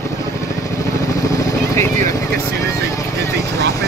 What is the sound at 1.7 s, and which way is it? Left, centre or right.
Vehicle, left.